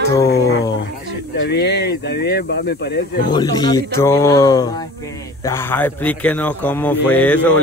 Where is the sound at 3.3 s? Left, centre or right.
Centre.